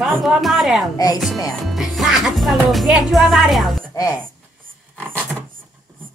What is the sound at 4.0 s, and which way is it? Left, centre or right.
Speech, left.